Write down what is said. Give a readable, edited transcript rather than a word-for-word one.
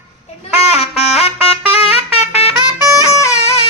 (no speech)